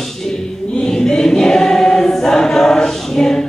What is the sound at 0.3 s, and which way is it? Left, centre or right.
Choir, centre.